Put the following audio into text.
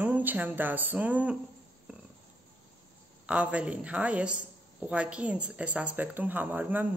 Չեմ դասում ավելին, հա, ես ուղղակի ինձ այս ասպեկտում համարում եմ։